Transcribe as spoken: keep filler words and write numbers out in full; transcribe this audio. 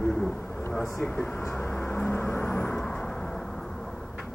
And I see.